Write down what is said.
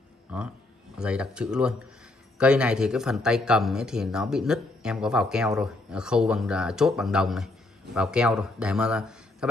Đó, dày đặc chữ luôn. Cây này thì cái phần tay cầm ấy thì nó bị nứt, em có vào keo rồi, khâu bằng chốt bằng đồng này, vào keo rồi để mà các.